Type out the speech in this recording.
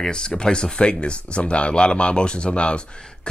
guess, a place of fakeness sometimes. A lot of my emotions sometimes